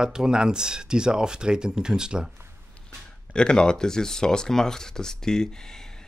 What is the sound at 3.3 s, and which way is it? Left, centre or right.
Speech, centre.